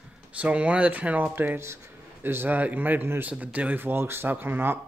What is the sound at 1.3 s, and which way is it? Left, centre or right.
A man's voice, right.